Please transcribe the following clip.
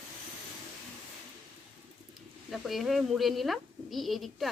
দেখো এভাবে মুড়ে নিলাম, দিয়ে এই দিকটা।